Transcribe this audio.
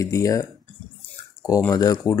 විදිය කොහොමද කුඩු.